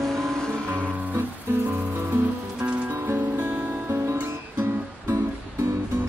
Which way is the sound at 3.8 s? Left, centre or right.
Right.